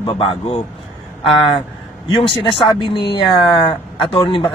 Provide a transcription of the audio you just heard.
Pagbabago. Yung sinasabi ni Attorney.